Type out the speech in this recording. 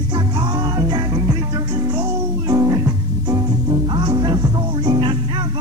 Not all that glitter is gold. After story I never.